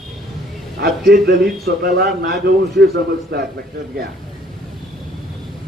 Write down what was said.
आजचे दलित स्वतःला नागवंशीय समजतात, लक्षात घ्या.